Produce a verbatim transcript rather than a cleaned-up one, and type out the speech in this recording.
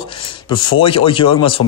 Bevor ich euch hier irgendwas vom